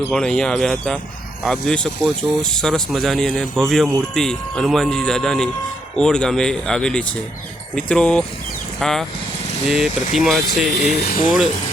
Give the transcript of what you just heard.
પણ અહીંયા આવ્યા હતા. આપ જોઈ શકો છો, સરસ મજાની અને ભવ્ય મૂર્તિ હનુમાનજી દાદાની ઓડ ગામે આવેલી છે. મિત્રો, આ જે પ્રતિમા છે એ ઓડ.